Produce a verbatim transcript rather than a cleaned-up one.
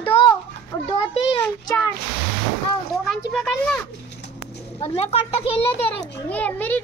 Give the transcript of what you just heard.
दो और दो तीन चार। हाँ, दो कंची पकड़ना और मैं कट्टा खेलने दे रहे। ये मेरी।